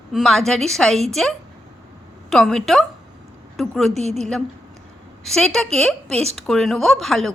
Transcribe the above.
মাঝারি সাইজে টমেটো টুকরো দিয়ে দিলাম। সেটাকে পেস্ট করে নেবো ভালো।